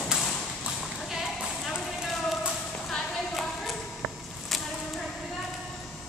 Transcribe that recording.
Okay, now we're going to go sideways rockers. Somebody remember how to do that?